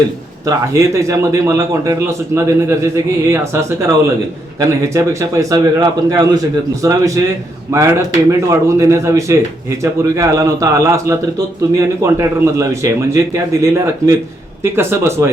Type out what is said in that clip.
तर आहे त्याच्यामध्ये मला कॉन्ट्रॅक्टरला सूचना देणं गरजेचं आहे की हे असं असं करावं लागेल, कारण ह्याच्यापेक्षा पैसा वेगळा आपण काय आणू शकत नाही. दुसरा विषय, माझ्याकडे पेमेंट वाढवून देण्याचा विषय ह्याच्यापूर्वी काय आला नव्हता. आला असला तरी तो तुम्ही आणि कॉन्ट्रॅक्टरमधला विषय आहे, म्हणजे त्या दिलेल्या रकमेत ते कसं बसवायचं.